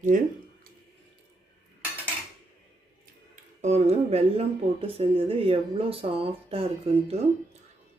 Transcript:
பாருங்க, வெல்லம் போட்டு செஞ்சது எவ்வளோ சாஃப்டாக இருக்குன்ட்டு.